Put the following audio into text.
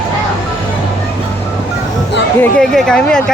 Ge, ge, ge, kaya mo yan.